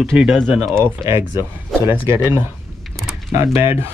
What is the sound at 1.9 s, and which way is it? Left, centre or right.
Speech, right.